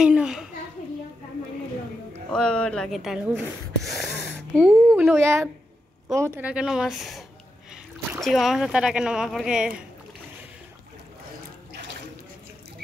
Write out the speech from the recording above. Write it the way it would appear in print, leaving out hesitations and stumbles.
Ay, no. Hola, ¿qué tal? Uf. No voy a... Vamos a estar acá nomás. Chicos, vamos a estar acá nomás porque...